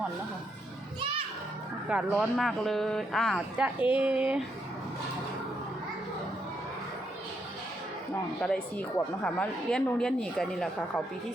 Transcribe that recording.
อนแล้วค่ะ อากาศร้อนมากเลยอ้าวจ้าเอ น้องก็ได้4 ขวบเนาะคะมาเรียนโรงเรียนนี่กันนี่แหละค่ะ เขาปีที่